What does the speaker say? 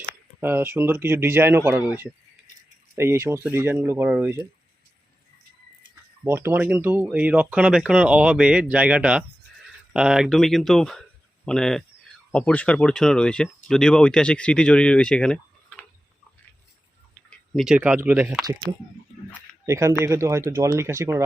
সুন্দর কিছু ডিজাইনও করা রয়েছে। এই এই সমস্ত ডিজাইনগুলো করা রয়েছে। বর্তমানে কিন্তু এই রক্ষণাবেক্ষণের অভাবে জায়গাটা একদমই কিন্তু মানে অপরিষ্কার পরিচ্ছন্ন রয়েছে, যদিও বা ঐতিহাসিক স্মৃতি জড়িয়ে রয়েছে এখানে। নিচের কাজগুলো দেখাচ্ছে একটু। এখান দিয়ে কিন্তু হয়তো জল নিকাশি কোনো।